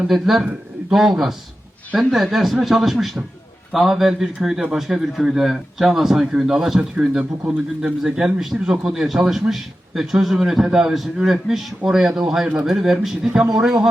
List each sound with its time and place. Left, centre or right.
0.1 s a man's voice: centre
6.7 s a man's voice: centre